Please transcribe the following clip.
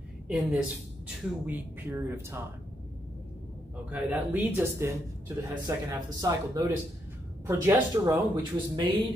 in this 2-week period of time. Okay, that leads us then to the second half of the cycle. Notice progesterone, which was made